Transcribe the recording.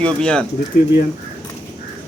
বিয়ান। দ্বিতীয় বিয়ান।